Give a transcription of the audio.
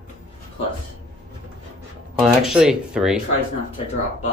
Plus. Well, actually, 3. Tries not to drop.